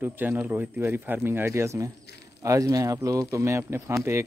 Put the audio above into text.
YouTube channel Rohit Tiwari farming ideas में। आज मैं आप लोगों को मैं अपने फार्म पे एक